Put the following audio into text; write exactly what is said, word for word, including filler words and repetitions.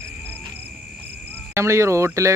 നമ്മൾ ഈ റോട്ടിലെ.